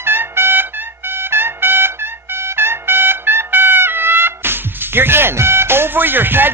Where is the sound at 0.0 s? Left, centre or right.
Right.